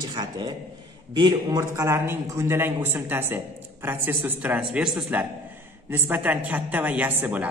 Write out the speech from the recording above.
Jihati bel umurtqalarining ko'ndalang o'simtasi processus transversuslar nisbatan katta va yassi bo'ladi.